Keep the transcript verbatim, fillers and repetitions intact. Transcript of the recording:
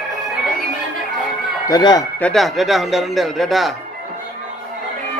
Dadah gimana? Dadah, dadah, dadah, ondel-ondel, dadah.